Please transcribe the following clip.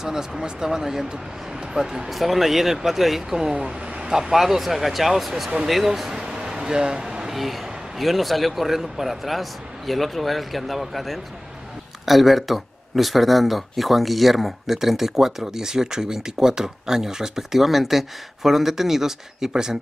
Personas, ¿cómo estaban allá en tu patio? Estaban allí en el patio, ahí como tapados, agachados, escondidos. Ya. Y uno salió corriendo para atrás y el otro era el que andaba acá adentro. Alberto, Luis Fernando y Juan Guillermo, de 34, 18 y 24 años respectivamente, fueron detenidos y presentados.